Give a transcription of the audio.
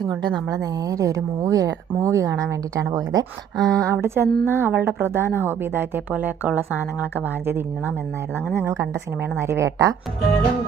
കൊണ്ട് നമ്മൾ നേരെ ഒരു മൂവി കാണാൻ വേണ്ടിയിട്ടാണ് പോയത്. അവിടെ ചെന്ന് അവളുടെ പ്രധാന ഹോബി ഇതാ ഇതേപോലെയൊക്കെ ഉള്ള സാധനങ്ങളൊക്കെ വാങ്ങിച്ച് തിന്നണം എന്നായിരുന്നു. അങ്ങനെ ഞങ്ങൾ കണ്ട സിനിമയാണ് നരിവേട്ട.